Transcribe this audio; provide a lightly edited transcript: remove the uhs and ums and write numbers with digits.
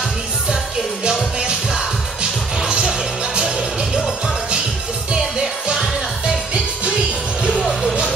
Me sucking your man's cock. I shook it, I took it, ain't no apologies. You stand there crying and I say, bitch, please. You were the one.